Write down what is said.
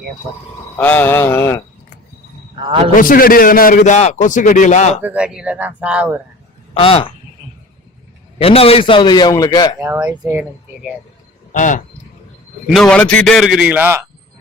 கொசு கடி எதனா இருக்குதா? கொசு கடியெல்லாம்? கொசு கடியில தான் சாவுறேன். என்ன வயசு ஆகுது ஐயா உங்களுக்கு? என் வயசு எனக்கு தெரியாது. இன்னும் உழைச்சிக்கிட்டே இருக்கிறீங்களா?